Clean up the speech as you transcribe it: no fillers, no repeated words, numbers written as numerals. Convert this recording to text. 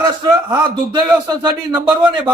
महाराष्ट्र हा दुग्ध व्यवसायासाठी नंबर 1 आहे.